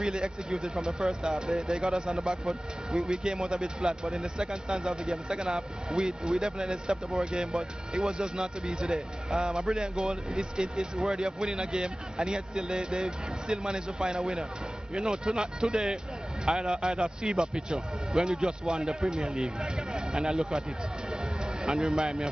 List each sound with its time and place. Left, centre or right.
0.0 s speech: right
21.6 s speech: centre